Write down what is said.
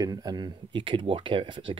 And you could work out if it's a